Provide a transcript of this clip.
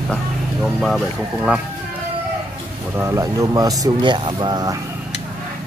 Đây, nhôm 7005, một loại nhôm siêu nhẹ và.